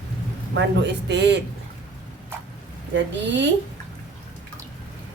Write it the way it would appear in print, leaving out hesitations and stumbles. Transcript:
Mando Estate. Jadi.